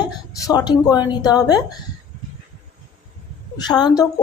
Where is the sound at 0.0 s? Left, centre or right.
Centre.